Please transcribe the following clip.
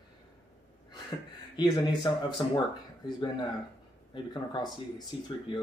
He is in need of some work. He's been maybe coming across C-3PO.